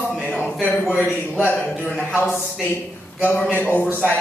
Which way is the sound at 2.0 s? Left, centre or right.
Left.